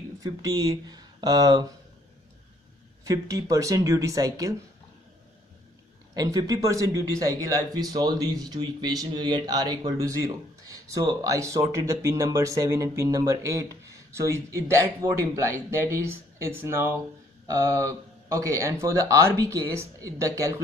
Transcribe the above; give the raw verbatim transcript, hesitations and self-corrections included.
fifty, uh, fifty percent duty cycle, and fifty percent duty cycle, if we solve these two equations, we get R equal to zero. So I sorted the pin number seven and pin number eight. So it, it, that what implies that is it's now uh, okay. And for the R B case, the calculation.